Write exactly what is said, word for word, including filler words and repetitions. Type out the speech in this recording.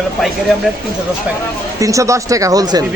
পাইকারি আমরা তিনশো দশ টাকা। তিনশো দশ টাকা হোলসেল।